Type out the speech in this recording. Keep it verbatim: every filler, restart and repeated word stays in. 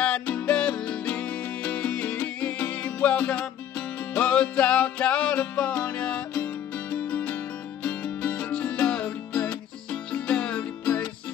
And never leave. Welcome to Hotel California. Such a lovely place, such a lovely place.